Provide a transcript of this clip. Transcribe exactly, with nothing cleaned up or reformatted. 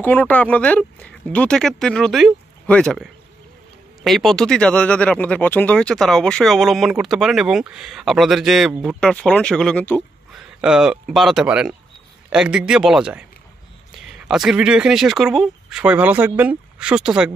শুকোনোটা আপনাদের দু থেকে তিন রোদেই হয়ে যাবে। এই পদ্ধতি যাদের যাদের আপনাদের পছন্দ হয়েছে তারা অবশ্যই অবলম্বন করতে পারেন এবং আপনাদের যে ভুট্টার ফলন সেগুলো কিন্তু বাড়াতে পারেন, একদিক দিয়ে বলা যায়। আজকের ভিডিও এখানেই শেষ করব। সবাই ভালো থাকবেন, সুস্থ থাকবেন।